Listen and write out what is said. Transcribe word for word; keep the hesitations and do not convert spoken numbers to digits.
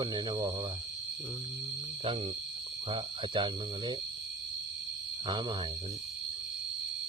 คนเนี่ยนะบอกเขาว่า อืม ตั้งพระอาจารย์มันก็เลยหามาให้เพิ่น